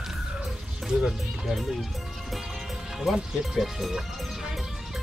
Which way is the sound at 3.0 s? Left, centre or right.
Centre.